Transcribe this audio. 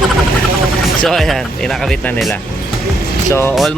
So ayan, inakabit na nila. So all